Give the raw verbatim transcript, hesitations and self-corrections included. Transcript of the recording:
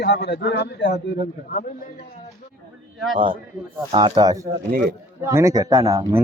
আঠাশ মিনিকেট, তাই না?